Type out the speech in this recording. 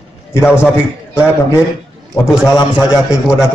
Tidak usah pikir mungkin untuk salam saja kepada.